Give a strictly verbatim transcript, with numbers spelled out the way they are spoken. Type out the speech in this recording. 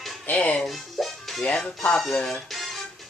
And the ever popular.